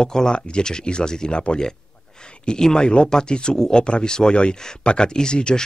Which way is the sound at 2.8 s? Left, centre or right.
Left.